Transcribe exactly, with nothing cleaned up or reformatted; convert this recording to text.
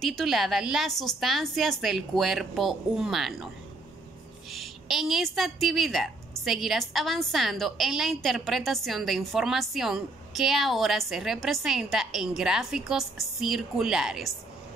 Titulada Las sustancias del cuerpo humano. En esta actividad seguirás avanzando en la interpretación de información que ahora se representa en gráficos circulares.